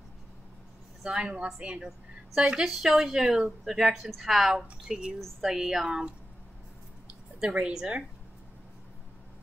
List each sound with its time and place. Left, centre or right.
1.0 s speech: centre
4.8 s speech: centre
7.3 s a woman's voice: right